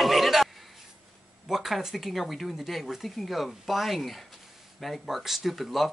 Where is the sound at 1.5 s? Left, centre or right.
Centre.